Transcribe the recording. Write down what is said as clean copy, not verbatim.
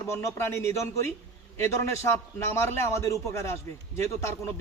বন্যপ্রাণী নিধন করি। এ ধরনের সাপ না মারলে আমাদের উপকার আসবে, যেহেতু তার কোনো।